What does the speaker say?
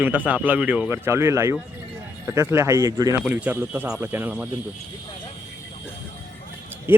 तुम्ही तसा आपला व्हिडिओ वगैरे चालू आहे लाईव्ह, तर त्यासले हाही एक जोडीनं आपण विचारलो तसा आपला चॅनल माध्यम.